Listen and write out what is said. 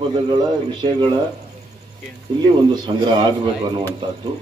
ಪದಗಳ ವಿಷಯಗಳ ಇಲ್ಲಿ ಒಂದು ಸಂಗ್ರಹ ಆಗಬೇಕು ಅನ್ನುವಂಥದ್ದು.